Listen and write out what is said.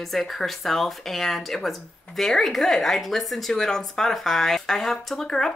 Music herself, and it was very good. I'd listened to it on Spotify. I have to look her up.